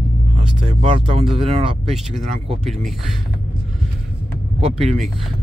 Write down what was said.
Asta e balta unde veneam la pește când eram copil mic. Copil mic.